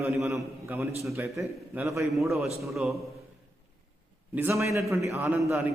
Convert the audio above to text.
అని మనం గమనించినట్లయితే 43వ వచనంలో నిజమైనటువంటి ఆనందానికి.